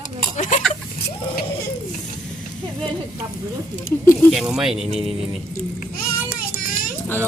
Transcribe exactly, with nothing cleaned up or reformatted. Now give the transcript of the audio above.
แกงหน่อไม้นี่นี่นี่นี่